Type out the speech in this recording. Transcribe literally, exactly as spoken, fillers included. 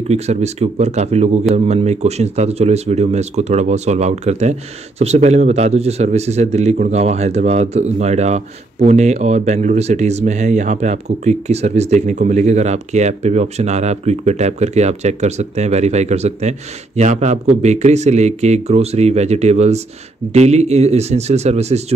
Quick service के ऊपर काफ़ी लोगों के मन में एक क्वेश्चन था, तो चलो इस वीडियो में इसको थोड़ा बहुत सॉल्व आउट करते हैं। सबसे पहले मैं बता दूं जो सर्विसेज है दिल्ली, गुड़गांव, हैदराबाद, नोएडा, पुणे और बेंगलुरु सिटीज़ में है। यहाँ पे आपको क्विक की सर्विस देखने को मिलेगी। अगर आपके ऐप पे भी ऑप्शन आ रहा है, आप क्विक पे टैप करके आप चेक कर सकते हैं, वेरीफाई कर सकते हैं। यहाँ पे आपको बेकरी से लेके grocery, vegetables, daily essential services जो।